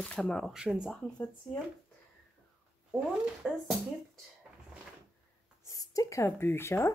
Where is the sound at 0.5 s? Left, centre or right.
Centre.